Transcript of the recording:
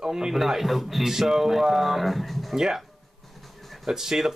Only knife. So, yeah. Let's see the